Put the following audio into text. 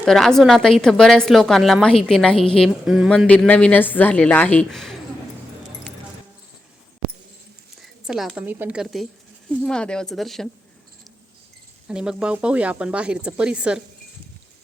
तर अजून आता इथं बऱ्याच लोकांना माहिती नाही, हे मंदिर नवीनच झालेलं आहे. चला आता मी पण करते महादेवाचं दर्शन आणि मग पाहूया आपण बाहेरचा परिसर.